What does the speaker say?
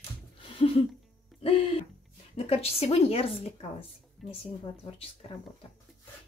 Ну, короче, сегодня я развлекалась. У меня сегодня была творческая работа.